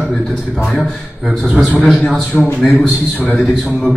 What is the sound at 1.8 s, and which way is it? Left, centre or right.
Speech, centre.